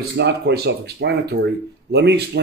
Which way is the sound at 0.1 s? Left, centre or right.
Right.